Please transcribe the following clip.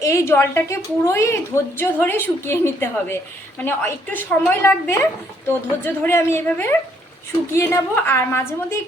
এই জলটাকে পুরোই ধৈর্য ধরে শুকিয়ে নিতে হবে, মানে একটু সময় লাগবে, তো ধৈর্য ধরে আমি এভাবে শুকিয়ে নেব। আর মাঝে মধ্যে।